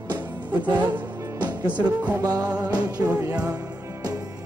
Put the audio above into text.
Peut-être que c'est le combat qui revient.